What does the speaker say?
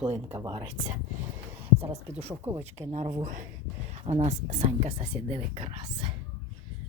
Плинка вариться. Зараз піду шовковички нарву. А у нас Санька сосід, диви, краси.